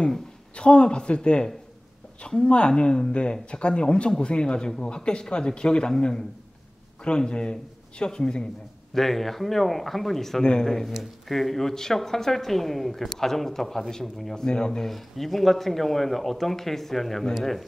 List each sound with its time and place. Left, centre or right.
0.6 s speech: left
8.9 s speech: centre
10.4 s speech: left
11.2 s speech: centre
14.3 s speech: centre
14.8 s speech: centre